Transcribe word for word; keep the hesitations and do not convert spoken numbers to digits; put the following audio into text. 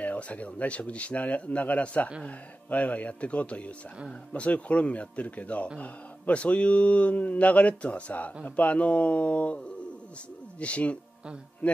お酒飲んだり食事しながらさ、うん。ワイワイやっていこうというさ、うん。まあ、そういう試みもやってるけど、うん。やっぱりそういう流れっていうのはさ、うん。やっぱあの地震、うん。ね。